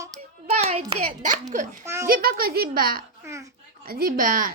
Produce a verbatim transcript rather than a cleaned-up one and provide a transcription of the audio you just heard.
বাজে দেখো জিব্বা কই জিব্বা জিব্বা।